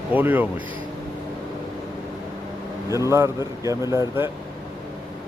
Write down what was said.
Oluyormuş. Yıllardır gemilerde.